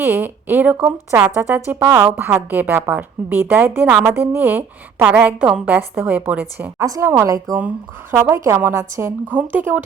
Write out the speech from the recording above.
এরকম চাচা চাচি পাওয়াও ভাগ্যের ব্যাপার। বিদায়ের দিন আমাদের নিয়ে তারা একদম ব্যস্ত হয়ে পড়েছে। আসসালামু আলাইকুম, সবাই কেমন আছেন? ঘুম থেকে উঠে।